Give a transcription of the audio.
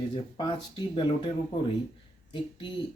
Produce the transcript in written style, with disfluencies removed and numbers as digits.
যে 5টি ব্যালটের উপরেই একটি।